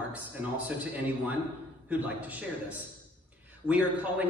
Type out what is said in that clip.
And also to anyone who'd like to share this. We are calling